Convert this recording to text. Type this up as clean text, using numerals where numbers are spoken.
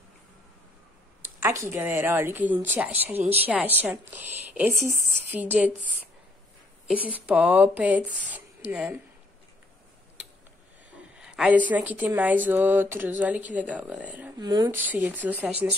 Aqui, galera, olha o que a gente acha. A gente acha esses fidgets, esses poppets, né? Aí, assim, aqui tem mais outros. Olha que legal, galera. Muitos fidgets você acha na